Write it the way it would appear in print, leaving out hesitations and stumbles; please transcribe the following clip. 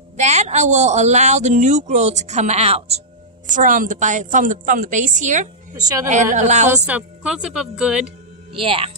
That I will allow the new growth to come out from the base here. Show them a close-up of good. Yeah.